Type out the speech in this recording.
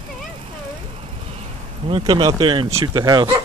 I'm going to come out there and shoot the house.